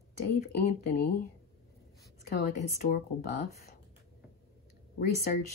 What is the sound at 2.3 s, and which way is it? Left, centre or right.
Speech, left.